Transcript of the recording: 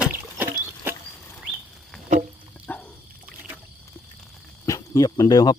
เงียบเหมือนเดิมครับ